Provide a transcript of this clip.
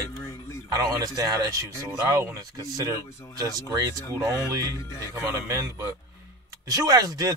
I don't understand how that shoe sold out when it's considered just grade school only. They come out of men's, but the shoe actually did.